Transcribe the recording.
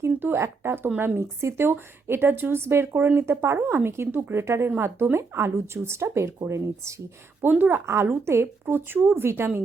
কিন্তু একটা তোমরা মিক্সিতেও এটা জুস বের করে নিতে পারো, আমি কিন্তু গ্রেটারের মাধ্যমে আলুর জুসটা বের করে নিচ্ছি। বন্ধুরা, আলুতে প্রচুর ভিটামিন।